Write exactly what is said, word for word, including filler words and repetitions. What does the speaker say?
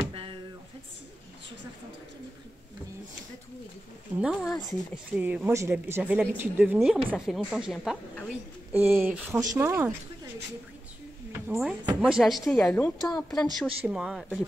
Bah, euh, en fait, si. Sur certains trucs, il y a des prix. Mais c'est pas tout. Et des fois, faut- Non, hein, c'est, c'est... Moi, j'ai l'hab- j'avais l'habitude de venir, mais ça fait longtemps que je viens pas. Ah oui. Et franchement, Il y a quelques trucs avec les prix dessus. Mais ouais. c'est- Moi, j'ai acheté il y a longtemps plein de choses chez moi. Les